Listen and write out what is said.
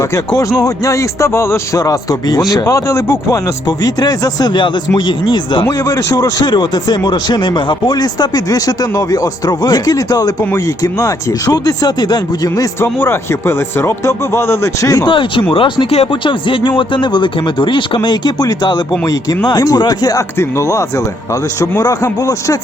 Так як кожного дня їх ставало щораз то більше. Вони падали буквально з повітря і заселялись в мої гнізда. Тому я вирішив розширювати цей мурашиний мегаполіс та підвищити нові острови, які літали по моїй кімнаті. Йшов 10-й день будівництва, мурахи пили сироп та вбивали личинок. Літаючі мурашники я почав з'єднувати невеликими доріжками, які політали по моїй кімнаті. І мурахи активно лазили. Але щоб мурахам було ще